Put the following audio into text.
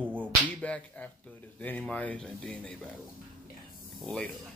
We'll be back after this Danny Myers and DNA battle. Yes. Later.